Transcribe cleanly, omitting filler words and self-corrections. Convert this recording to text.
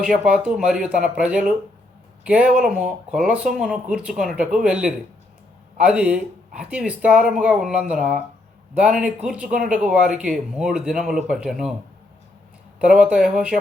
యెహోషాపాతు మరియు తన ప్రజలు కేవలము కొల్లసొమ్మును కూర్చుకొనుటకు వెళ్ళిరి. అది అతి విస్తారముగా ఉన్నందున దానిని కూర్చుకొనుటకు వారికి 3 దినములు పట్టెను. తర్వాత.